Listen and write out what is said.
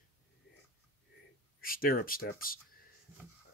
Your stirrup steps.